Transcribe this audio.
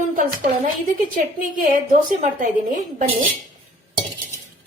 ಕಲ್ಸ್ಕೊಳ್ಳೋಣ. ಇದಕ್ಕೆ ಚಟ್ನಿಗೆ ದೋಸೆ ಮಾಡ್ತಾ ಇದ್ದೀನಿ, ಬನ್ನಿ.